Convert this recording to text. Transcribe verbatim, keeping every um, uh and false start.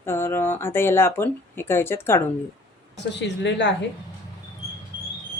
तर आता याला आपण एका ह्याच्यात काढून घेऊ. असं शिजलेलं आहे.